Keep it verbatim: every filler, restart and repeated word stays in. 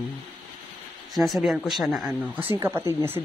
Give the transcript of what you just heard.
Sinasabihan ko siya na ano, kasi yung kapatid niya si